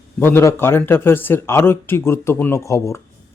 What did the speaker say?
বন্ধুরা, কারেন্ট অ্যাফেয়ার্সের আরও একটি গুরুত্বপূর্ণ খবর।